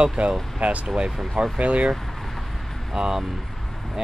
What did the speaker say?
Koko passed away from heart failure.